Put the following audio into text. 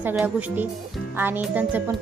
सगळ्या गोष्टी आणि त्यांचं पण.